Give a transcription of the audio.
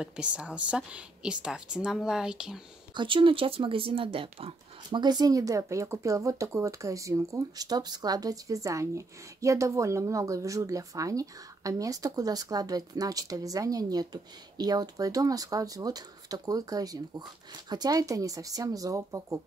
Подписался и ставьте нам лайки. Хочу начать с магазина Депо. В магазине Депо я купила вот такую вот корзинку, чтобы складывать вязание. Я довольно много вяжу для Фани, а места, куда складывать начатое вязание, нету. И я вот пойду складывать вот в такую корзинку. Хотя это не совсем зоопокупка.